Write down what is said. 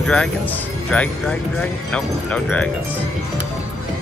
Dragons? Dragon, dragon, dragon? Nope, no dragons.